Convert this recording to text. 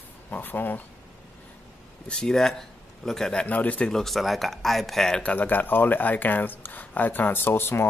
My phone. You see that? Look at that. Now this thing looks like an iPad because I got all the icons so small.